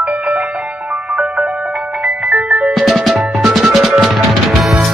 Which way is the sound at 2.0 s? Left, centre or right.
Right.